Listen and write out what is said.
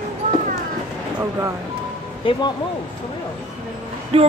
Oh God. They won't move, for real. Do